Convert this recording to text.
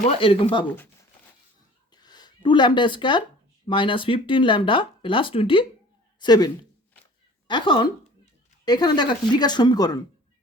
এরকম পাবো 2 lambda square minus 15 lambda plus 27। এখন এখানে দেখো একটা দ্বিঘাত সমীকরণ।